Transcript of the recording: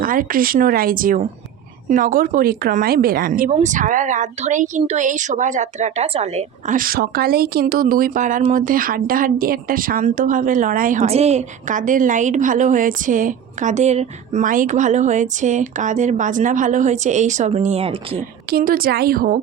আর কৃষ্ণরায়জিউ নগর পরিক্রমায় বেরান এবং সারা রাত ধরেই কিন্তু এই শোভাযাত্রাটা চলে। আর সকালেই কিন্তু দুই পাড়ার মধ্যে হাড্ডাহাড্ডি একটা শান্তভাবে লড়াই হয় যে কাদের লাইট ভালো হয়েছে, কাদের মাইক ভালো হয়েছে, কাদের বাজনা ভালো হয়েছে, এই সব নিয়ে আর কি। কিন্তু যাই হোক।